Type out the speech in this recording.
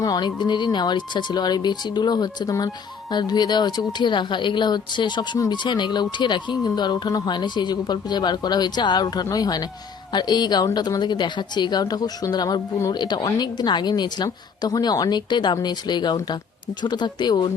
আমার অনেক দিনেরই নেওয়ার ইচ্ছা ছিল। আর এই বেডশিটগুলো হচ্ছে তোমার ধুয়ে দেওয়া হয়েছে, উঠিয়ে রাখা। এগুলা হচ্ছে সবসময় বিছাই না, এগুলো উঠিয়ে রাখি, কিন্তু আর ওঠানো হয় না। সেই যে গোপাল পূজায় বার করা হয়েছে, আর ওঠানোই হয় না। আর এই গাউনটা তোমাদেরকে দেখাচ্ছি, এই গাউনটা খুব সুন্দর, আমার বুনুর। এটা অনেক দিন আগে নিয়েছিলাম, তখনই অনেকটাই দাম নিয়েছিল এই গাউনটা। ছোট থাকতেই ও।